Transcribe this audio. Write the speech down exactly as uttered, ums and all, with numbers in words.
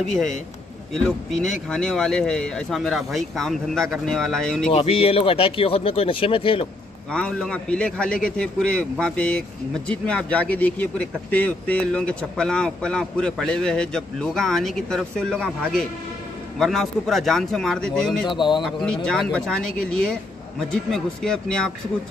भी है, ये लोग पीने खाने वाले हैं। ऐसा मेरा भाई काम धंधा करने वाला है। उन्हें तो अभी ये लोग अटैक किए खुद में कोई नशे में थे ये लोग? वहाँ उन लोग पीले खाले के थे पूरे। वहाँ पे एक मस्जिद में आप जाके देखिए, पूरे कत्ते उत्ते उन लोगों के चप्पला उप्पला पूरे पड़े हुए हैं। जब लोग आने की तरफ से उन लोग भागे, वरना उसको पूरा जान से मार देते। उन्हें अपनी जान बचाने के लिए मस्जिद में घुस के अपने आप को।